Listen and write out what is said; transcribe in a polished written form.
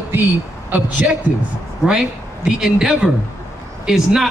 The objective, right? The endeavor is not.